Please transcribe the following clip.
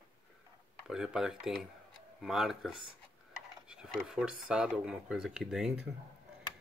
Pode reparar que tem marcas. Acho que foi forçado alguma coisa aqui dentro.